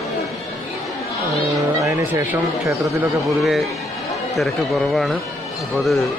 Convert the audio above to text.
അതിനുശേഷം ക്ഷേത്രത്തിലൊക്കെ പൊതുവെ തിരക്ക് കുറവാണ്. അപ്പോൾ അത്